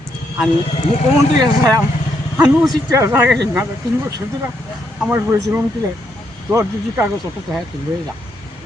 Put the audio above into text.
আমি মুখ্যমন্ত্রীর কাছে আমি উচিত জায়গা কিনা 3 বছর ধরে আমার বলেছিলাম কি তোর যদি কাগজপত্র থাকে তুই লয়ে যা।